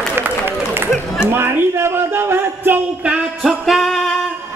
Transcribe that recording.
ମାରିଦେବ ଦେବେ ଚୌକା ଛକା।